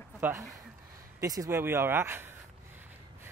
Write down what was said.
But this is where we are at.